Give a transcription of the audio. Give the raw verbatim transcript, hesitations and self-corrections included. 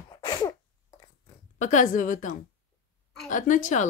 Показывай вот там. От начала.